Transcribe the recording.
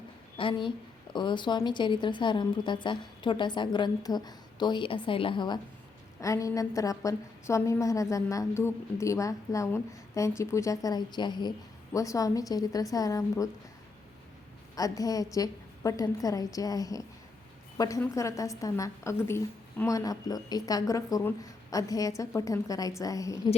आणि स्वामी चरित्र सारामृताचा छोटासा ग्रंथ तोही असायला हवा. आणि नंतर आपण स्वामी महाराजांना धूप दिवा लावून त्यांची पूजा करायची आहे व स्वामी चरित्र सारामृत अध्यायाचे पठण करायचे आहे. पठण करत असताना अगदी मन आपलं एकाग्र करून अध्यायाचं पठण करायचं आहे.